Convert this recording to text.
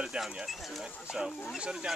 It down yet. Okay? So when you set it down.